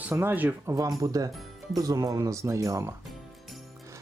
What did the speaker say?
Персонажів вам буде безумовно знайома.